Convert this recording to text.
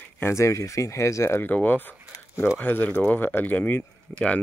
يعني زي ما شايفين هذا الجواف الجميل يعني.